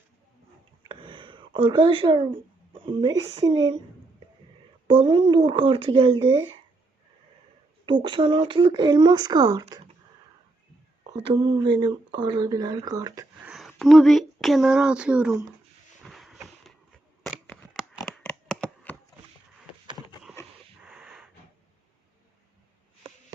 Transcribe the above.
Arkadaşlar, Messi'nin Ballon d'Or kartı geldi. 96'lık elmas kart. Adamım benim Arda Güler kart. Bunu bir kenara atıyorum.